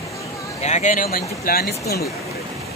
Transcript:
యాకైనా మంచి ప్లాన్ ఇస్తుండు.